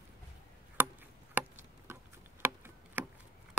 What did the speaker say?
(no speech)